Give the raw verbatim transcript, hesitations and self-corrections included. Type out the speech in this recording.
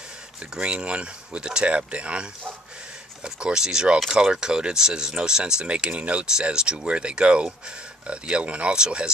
The green one with the tab down. Of course, these are all color-coded, so there's no sense to make any notes as to where they go. Uh, the yellow one also has